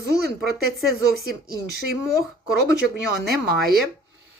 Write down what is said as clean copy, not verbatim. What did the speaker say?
Зулин, проте це зовсім інший мох. Коробочок в нього немає.